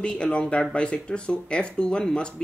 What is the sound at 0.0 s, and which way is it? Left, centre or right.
Speech, left.